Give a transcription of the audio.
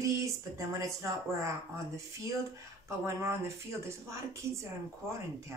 But then when it's not, we're out on the field. But when we're on the field, there's a lot of kids that are in quarantine.